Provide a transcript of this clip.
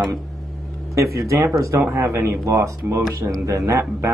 If your dampers don't have any lost motion, then that